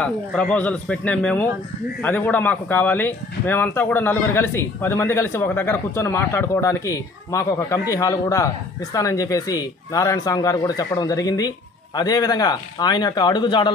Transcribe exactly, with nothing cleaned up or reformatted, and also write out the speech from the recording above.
Proposals పెట్టినాం మేము. అది కూడా మాకు కావాలి. మేమంతా కూడా నలుగురు కలిసి పది మంది కలిసి ఒక దగ్గర కూర్చొని మాట్లాడుకోవడానికి మాకు ఒక కమిటీ హాల్ కూడా ఇస్తానని చెప్పేసి నారాయణ స్వామి గారు కూడా చెప్పడం జరిగింది. అదేవిధంగా ఆయన యొక్క అడుగుజాడలు.